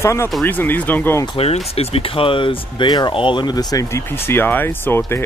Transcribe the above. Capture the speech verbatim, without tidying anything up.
Found out the reason these don't go on clearance is because they are all under the same D P C I. So if they